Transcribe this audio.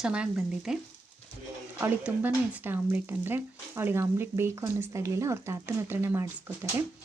ಚೆನ್ನಾಗಿ ಬಂದಿದೆ. ಅವಳಿಗೆ ತುಂಬಾ ಇಷ್ಟ ಆಮ್ಲೆಟ್ ಅಂದರೆ. ಅವಳಿಗೆ ಆಮ್ಲೆಟ್ ಬೇಕು ಅನ್ನಿಸ್ದಾಗಲೆಲ್ಲ ಅವ್ರ ತಾತನ ಹತ್ರನೇ ಮಾಡಿಸ್ಕೋತಾರೆ.